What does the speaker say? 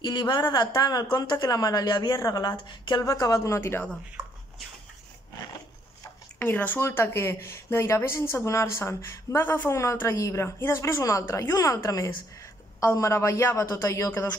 I li va agradar tant el conte que la mare li havia regalat que el va acabar d'una tirada. I resulta que, gairebé sense adonar-se'n, va agafar un altre llibre, i després un altre, i un altre més. El meravellava tot allò que.